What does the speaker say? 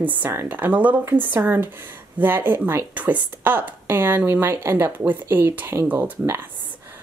I'm a little concerned that it might twist up and we might end up with a tangled mess.